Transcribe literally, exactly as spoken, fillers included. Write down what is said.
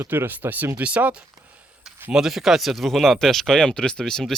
чотириста сімдесят. Модифікація двигуна теж К М триста вісімдесят.